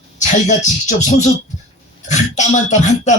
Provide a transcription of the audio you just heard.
자기가 직접 손수 한 땀 한 땀 한 땀.